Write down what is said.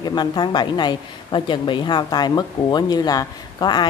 Kim Anh tháng 7 này coi chừng bị hao tài mất của, như là có ai.